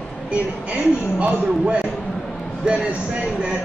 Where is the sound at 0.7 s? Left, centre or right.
Right.